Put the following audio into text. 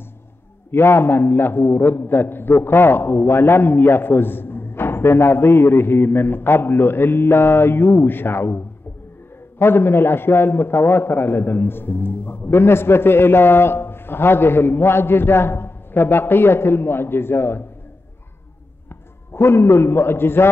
يا من له ردت ذكاء ولم يفز بنظيره من قبل إلا يوشع. هذا من الأشياء المتواترة لدى المسلمين. بالنسبة إلى هذه المعجزة كبقية المعجزات، كل المعجزات.